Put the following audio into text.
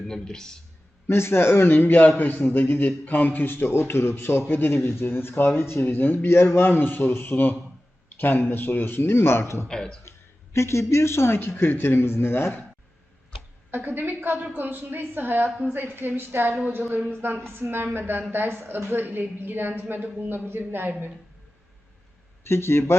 Edinebiliriz. Mesela örneğin bir arkadaşınızla gidip kampüste oturup sohbet edebileceğiniz, kahve içebileceğiniz bir yer var mı sorusunu kendine soruyorsun, değil mi Bartu? Evet. Peki bir sonraki kriterimiz neler? Akademik kadro konusunda ise hayatınızı etkilemiş değerli hocalarımızdan isim vermeden ders adı ile bilgilendirmede bulunabilirler mi? Peki.